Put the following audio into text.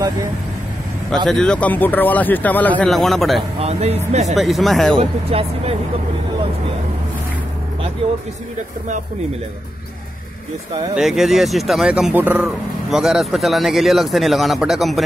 अच्छा जी, जो कंप्यूटर वाला सिस्टम अलग से लगवाना पड़ा है। हाँ नहीं, इसमें है वो 85 में ही कंपनी ने लॉन्च किया है, बाकी और किसी भी ट्रैक्टर में आपको नहीं मिलेगा। ये इसका है। देखिए जी, ये सिस्टम है कंप्यूटर वगैरह इस पर चलाने के लिए अलग से नहीं लगाना पड़ता, कंपनी।